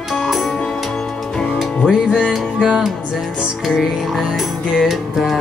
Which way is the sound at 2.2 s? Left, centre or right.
Centre.